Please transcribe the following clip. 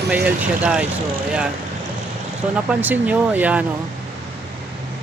May El Shaddai. So, ayan. So, napansin nyo, ayan oh.